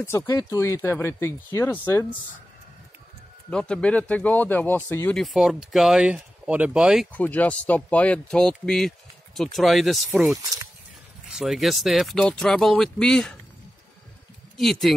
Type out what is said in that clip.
It's okay to eat everything here, since not a minute ago there was a uniformed guy on a bike who just stopped by and told me to try this fruit. So I guess they have no trouble with me eating.